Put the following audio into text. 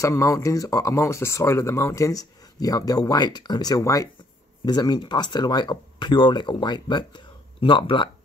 Some mountains, or amongst the soil of the mountains, they're white. And we say white doesn't mean pastel white or pure like a white, but not black.